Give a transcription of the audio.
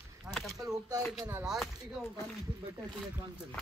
ಆ ಸ್ಟೆಪ್ಪಲ್ಲಿ ಹೋಗ್ತಾ ಇರ್ತಾನೆ, ಲಾಸ್ಟಿಗೆ ಅವ್ನ ಕಾಲು ಒಂಚೂರು ಬೆಟ್ಟ ಹತ್ತಿಗೆ ಕಾಣ್ತದೆ.